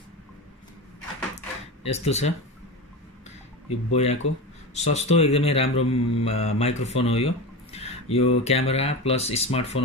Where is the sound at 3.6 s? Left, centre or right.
Centre.